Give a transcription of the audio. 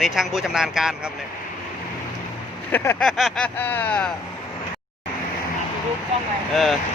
นี่ช่างผู้ชำนาญการครับเนี่ย ช่องไหน เออ